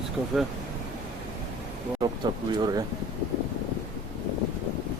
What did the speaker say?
Kafe çok takılıyor oraya.